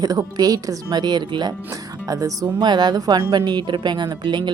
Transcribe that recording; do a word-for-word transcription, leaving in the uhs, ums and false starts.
ஏதோ பேய் ட்ரெஸ் மாதிரியே இருக்குல்ல. அதை சும்மா ஏதாவது ஃபன் பண்ணிக்கிட்டு இருப்பேங்க அந்த பிள்ளைங்க.